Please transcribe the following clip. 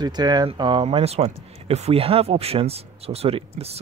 Return -1. If we have options, so sorry, this.